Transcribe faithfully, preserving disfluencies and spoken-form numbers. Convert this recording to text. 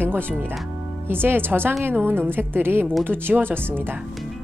된 것입니다. 이제 저장해 놓은 음색들이 모두 지워졌습니다.